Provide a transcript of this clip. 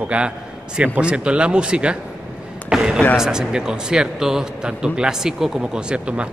Enfocada 100% en la música, donde se hacen conciertos, tanto clásicos como conciertos más